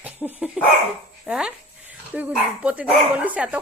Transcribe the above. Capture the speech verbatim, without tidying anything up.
হ্যাঁ, তুই প্রতিদিন বলিস এত।